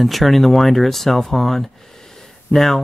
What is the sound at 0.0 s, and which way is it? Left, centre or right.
Speech, centre.